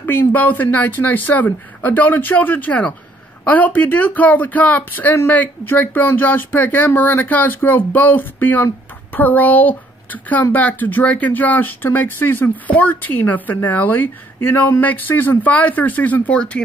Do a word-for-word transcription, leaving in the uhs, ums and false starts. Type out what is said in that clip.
Being both in nineteen ninety-seven, Adult and Children Channel. I hope you do call the cops and make Drake Bell and Josh Peck and Miranda Cosgrove both be on parole to come back to Drake and Josh to make season fourteen a finale. You know, make season five through season fourteen.